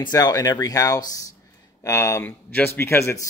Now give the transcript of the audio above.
Out in every house, just because it's